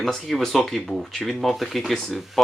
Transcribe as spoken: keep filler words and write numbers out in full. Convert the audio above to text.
Наскільки високий був? Чи він мав такий якийсь